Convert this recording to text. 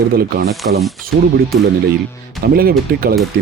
தேர்தலுக்கான களம் சூடுபிடித்துள்ள நிலையில் தமிழக வெற்றிக் கழகத்தின்.